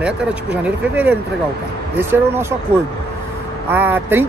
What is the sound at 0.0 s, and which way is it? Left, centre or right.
Speech, centre.